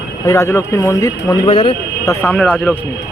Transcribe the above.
এই রাজলক্ষ্মীর মন্দির, মন্দির বাজারে, তার সামনে রাজলক্ষ্মী।